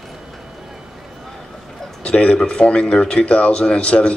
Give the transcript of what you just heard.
Today they're performing their 2017.